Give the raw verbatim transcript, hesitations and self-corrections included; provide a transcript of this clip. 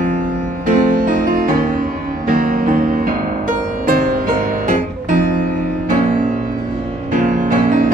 (no speech)